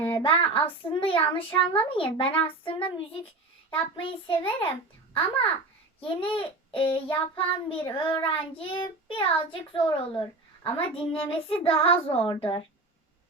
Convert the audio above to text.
Ben aslında yanlış anlamayın. Ben aslında müzik yapmayı severim. Ama yeni yapan bir öğrenci birazcık zor olur. Ama dinlemesi daha zordur.